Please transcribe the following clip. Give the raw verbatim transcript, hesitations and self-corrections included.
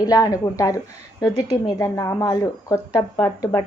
ఇలా అనుకుంటారు. నుదుటి మీద నామాలు, కొత్త పట్టుబట్ట.